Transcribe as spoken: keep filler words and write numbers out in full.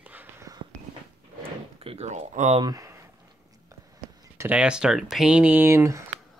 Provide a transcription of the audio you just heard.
Good girl. Um, today I started painting.